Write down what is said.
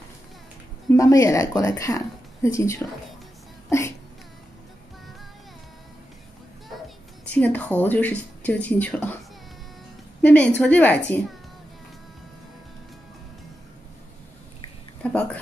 妈妈也来过来看，又进去了。哎，进个头就进去了。妹妹，你从这边进。大宝可。